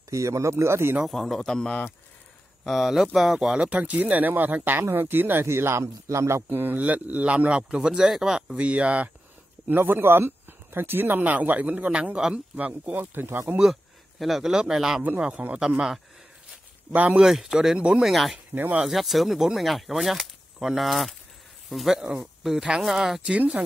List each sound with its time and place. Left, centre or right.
0.1 s speech: right
1.0 s a man's voice: centre
2.6 s speech: centre
9.7 s speech: right
14.2 s speech: centre
17.2 s speech: centre
18.1 s speech: centre
18.5 s speech: right
18.8 s speech: centre
23.3 s speech: centre